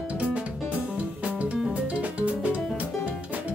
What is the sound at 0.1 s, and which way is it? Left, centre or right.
Music, right.